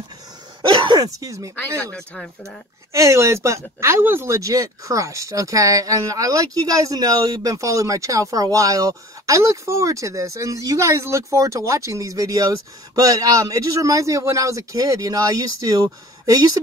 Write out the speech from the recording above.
Excuse me. I ain't got no time for that. Anyways, but I was legit crushed, okay? And I like you guys know, you've been following my channel for a while. I look forward to this, and you guys look forward to watching these videos. But it just reminds me of when I was a kid. You know, it used to